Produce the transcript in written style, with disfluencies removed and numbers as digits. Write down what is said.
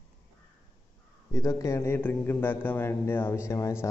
ഇതൊക്കെയാണ് ഈ ഡ്രിങ്ക് ഉണ്ടാക്കാൻ വേണ്ടി ആവശ്യമായ.